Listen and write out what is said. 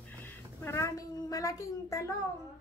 Maraming malaking talong.